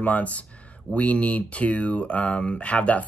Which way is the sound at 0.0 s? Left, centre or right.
Left.